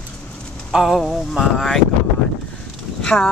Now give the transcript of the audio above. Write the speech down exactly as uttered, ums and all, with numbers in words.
Oh my God. How